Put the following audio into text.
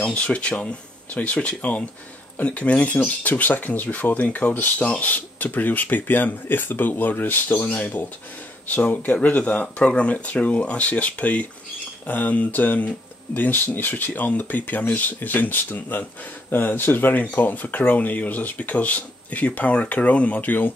On switch on. So you switch it on, and it can be anything up to 2 seconds before the encoder starts to produce PPM if the bootloader is still enabled. So get rid of that, program it through ICSP, and the instant you switch it on, the PPM is instant then. This is very important for Corona users, because if you power a Corona module,